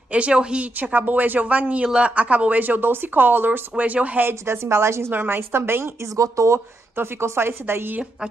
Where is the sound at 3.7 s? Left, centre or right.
Right.